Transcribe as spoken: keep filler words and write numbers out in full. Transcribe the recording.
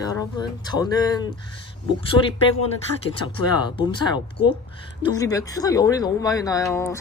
여러분, 저는 목소리 빼고는 다 괜찮고요. 몸살 없고. 근데 우리 맥스가 열이 너무 많이 나요.